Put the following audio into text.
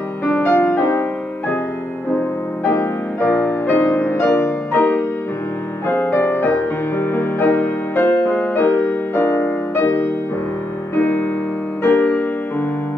(no speech)